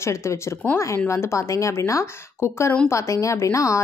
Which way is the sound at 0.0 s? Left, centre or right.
Left.